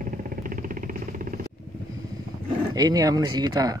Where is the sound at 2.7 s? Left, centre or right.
Centre.